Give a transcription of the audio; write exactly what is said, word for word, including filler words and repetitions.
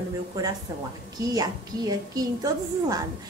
No meu coração, aqui, aqui, aqui, em todos os lados.